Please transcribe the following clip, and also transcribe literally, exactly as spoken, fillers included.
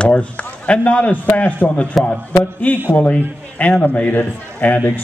Horse, and not as fast on the trot, but equally animated and exciting.